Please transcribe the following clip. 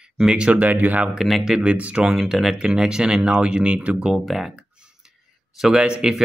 Make sure that you have connected with strong internet connection, and now you need to go back. So guys, if you